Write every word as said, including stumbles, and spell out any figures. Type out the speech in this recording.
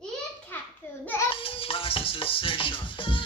Eat cat food. Class is in session.